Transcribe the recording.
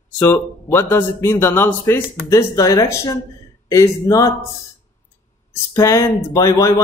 So what does it mean, the null space? This direction is not spanned by y1